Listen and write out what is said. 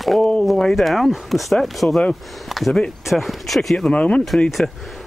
All the way down the steps, although it's a bit tricky at the moment. We need to